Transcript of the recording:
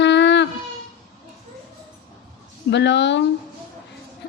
Nak. Balong.